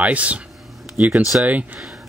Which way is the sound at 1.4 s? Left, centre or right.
Right.